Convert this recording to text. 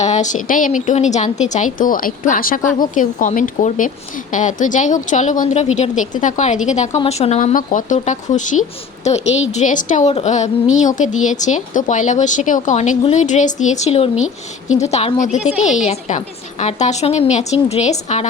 সেটাই আমি একটুখানি জানতে চাই। তো একটু আশা করব কেউ কমেন্ট করবে। তো যাই হোক, চলো বন্ধুরা ভিডিওটা দেখতে থাকো। আর এদিকে দেখো আমার সোনা মাম্মা কতটা খুশি। তো এই ড্রেসটা ওর মি ওকে দিয়েছে। তো পয়লা বৈশাখে ওকে অনেকগুলোই ড্রেস দিয়েছিল ওর মি, কিন্তু তার মধ্যে থেকে এই একটা, আর তার সঙ্গে ম্যাচিং ড্রেস। আর